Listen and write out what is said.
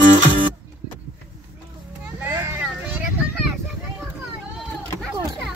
Mira como.